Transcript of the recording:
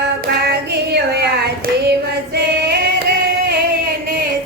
ભાગ્યો આ જીવ છે રે, એને.